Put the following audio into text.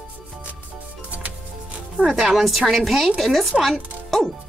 All right, that one's turning pink. And this one, oh,